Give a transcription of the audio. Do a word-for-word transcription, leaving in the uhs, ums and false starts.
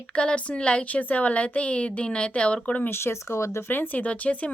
కలర్స్ని like చేసే వాళ్ళైతే దీన్ని అయితే ఎవరు కూడా మిస్ చేసుకోవద్దు ఫ్రెండ్స్. ఇది వచ్చేసి.